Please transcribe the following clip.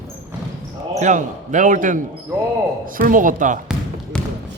그냥 내가 볼 땐 술 먹었다.